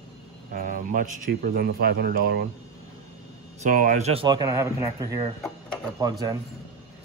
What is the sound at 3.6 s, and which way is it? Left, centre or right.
Speech, right.